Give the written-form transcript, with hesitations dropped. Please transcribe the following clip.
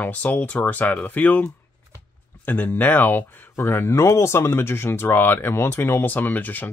Soul to our side of the field. And then now we're going to normal summon the Magician's Rod. And once we normal summon Magician's